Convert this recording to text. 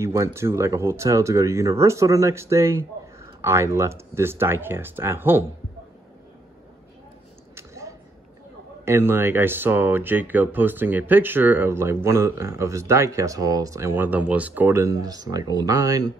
Went to like a hotel to go to Universal the next day. I left this diecast at home. And like I saw Jacob posting a picture of like one of his diecast hauls, and one of them was Gordon's like 09.